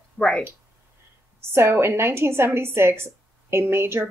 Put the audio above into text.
Right. So in 1976, a major